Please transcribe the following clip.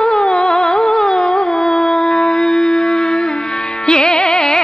ஏ.